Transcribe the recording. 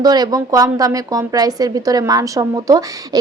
এবং কম দামে কম প্রাইসের ভিতরে মানসম্মত।